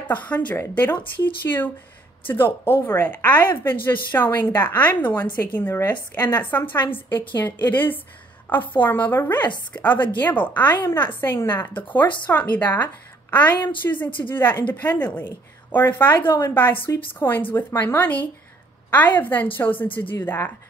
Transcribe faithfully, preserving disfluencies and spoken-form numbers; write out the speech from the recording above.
The hundred. They don't teach you to go over it. I have been just showing that I'm the one taking the risk and that sometimes it can, it is a form of a risk, of a gamble. I am not saying that the course taught me that. I am choosing to do that independently. Or if I go and buy sweeps coins with my money, I have then chosen to do that.